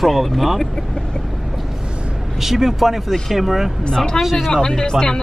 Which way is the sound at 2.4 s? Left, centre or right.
Centre.